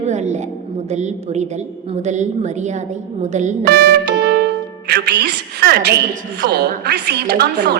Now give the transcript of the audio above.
அல்ல, முதல் புரிதல், முதல் மரியாதை, முதல் நம்பிக்கை. Rupees 34 received on phone.